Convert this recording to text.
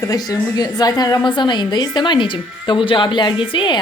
Arkadaşlarım bugün zaten Ramazan ayındayız değil mi anneciğim? Davulcu abiler geziyor ya.